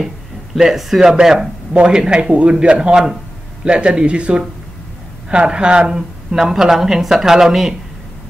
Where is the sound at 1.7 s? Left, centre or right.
Centre.